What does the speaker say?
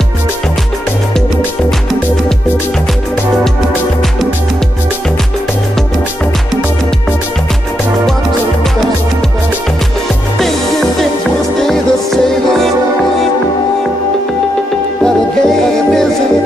Thinking things will stay the same. That the game isn't.